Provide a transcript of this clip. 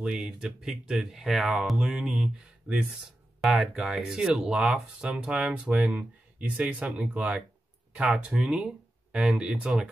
Depicted how loony this bad guy is. Makes you laugh sometimes when you see something like cartoony and it's on a